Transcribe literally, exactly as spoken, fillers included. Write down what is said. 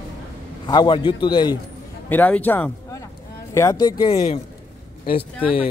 How are you today? Mira, bicha. Hola. Fíjate que este.